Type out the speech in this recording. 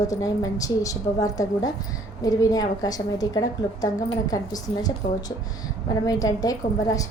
మంచి శుభవార్త కూడా మీరు వినే అవకాశం అయితే ఇక్కడ క్లుప్తంగా మనకు కనిపిస్తుందని చెప్పవచ్చు. మనం ఏంటంటే కుంభరాశి.